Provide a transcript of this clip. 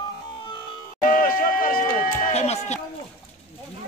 Khemas.